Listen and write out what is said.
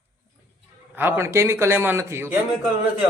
હા, પણ કેમિકલ એમાં નથી. કેમિકલ નથી.